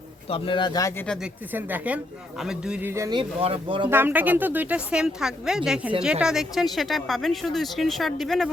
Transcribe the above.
তো আপনারা যা যেটা দেখতেছেন দেখেন, আমি দুই ডিজাইনই বড় বড়। দামটা কিন্তু দুইটা সেম থাকবে। দেখেন, যেটা দেখছেন সেটাই পাবেন, শুধু স্ক্রিনশট দিবেন এবং।